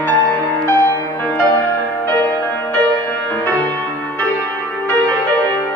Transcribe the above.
(no speech)